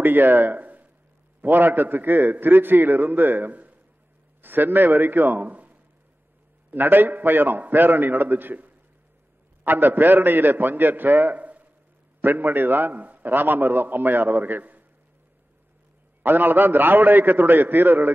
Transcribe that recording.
போராட்டத்துக்கு திருச்சியிலிருந்து சென்னை வரைக்கும் நடைப்பயணம் பேரணி நடந்துச்சு. அந்த பேரணியிலே பங்கேற்ற பெண்மணி தான் ராமாமிர்தம் அம்மையார் அவர்கள். அதனாலதான் திராவிட இயக்கத்தினுடைய தீரர்களுக்கு.